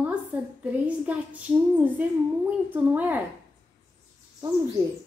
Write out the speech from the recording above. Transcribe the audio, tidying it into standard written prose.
Nossa, 3 gatinhos, é muito, não é? Vamos ver.